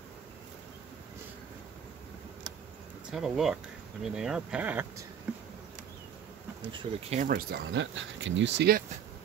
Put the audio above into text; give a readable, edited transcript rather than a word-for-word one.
Let's have a look. I mean, they are packed. Make sure the camera's on it. Can you see it?